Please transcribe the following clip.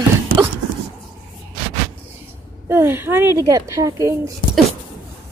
I need to get packing.